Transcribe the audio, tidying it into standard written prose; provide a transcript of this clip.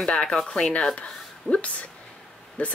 Back, I'll clean up, whoops, the